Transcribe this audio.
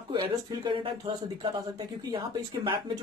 आपको address fill करने time थोड़ा सा दिक्कत आ सकता है, क्योंकि यहाँ पे इसके मैप में जो